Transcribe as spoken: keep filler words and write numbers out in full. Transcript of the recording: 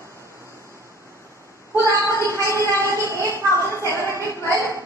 खुद आपको दिखाई दे रहा है कि eight thousand seven hundred twelve।